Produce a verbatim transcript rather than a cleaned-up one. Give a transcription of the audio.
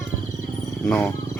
No.